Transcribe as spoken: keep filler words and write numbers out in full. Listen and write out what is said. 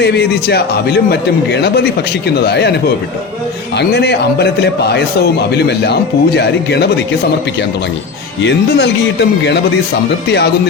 നിവേദിച്ച അവിലും മറ്റും ഗണപതി ഭക്ഷിക്കുന്നതായി അനുഭവപ്പെട്ടു. അങ്ങനെ അമ്പലത്തിലെ പായസവും അവിലുമെല്ലാം പൂജാരി ഗണപതിക്ക് സമർപ്പിക്കാൻ തുടങ്ങി. എന്ത് നൽകിയിട്ടും ഗണപതി സംതൃപ്തിയാകുന്നില്ല.